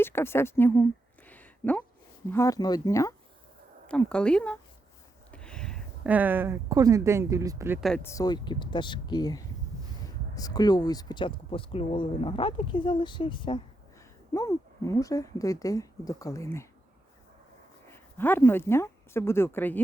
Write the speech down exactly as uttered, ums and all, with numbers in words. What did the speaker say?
Річка вся в снігу. Ну, гарного дня. Там калина. Е, кожен день, дивлюсь, прилітають сойки, пташки. Скльовують, спочатку поскльовували виноград, який залишився. Ну, може, дойде і до калини. Гарного дня, все буде Україна.